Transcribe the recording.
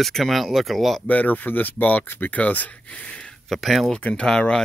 This come out and look a lot better for this box because the panels can tie right